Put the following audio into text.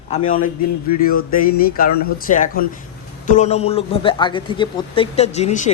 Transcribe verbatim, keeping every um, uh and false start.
আমি অনেকদিন ভিডিও দেইনি, কারণ হচ্ছে এখন তুলনামূলকভাবে আগে থেকে প্রত্যেকটা জিনিসে।